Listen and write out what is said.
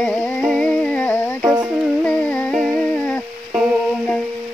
Kesme.